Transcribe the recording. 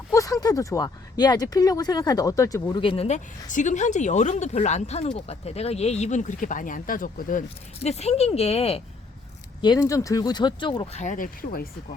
꽃 상태도 좋아. 얘 아직 피려고 생각하는데 어떨지 모르겠는데 지금 현재 여름도 별로 안 타는 것 같아. 내가 얘 잎은 그렇게 많이 안 따줬거든. 근데 생긴 게 얘는 좀 들고 저쪽으로 가야 될 필요가 있을 것 같아.